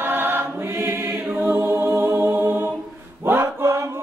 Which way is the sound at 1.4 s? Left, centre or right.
Right.